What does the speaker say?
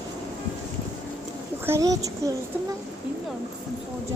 Yukarıya çıkıyoruz, değil mi? Bilmiyorum kızım, soracağım.